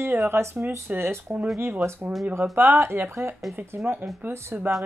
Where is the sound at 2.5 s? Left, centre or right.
Right.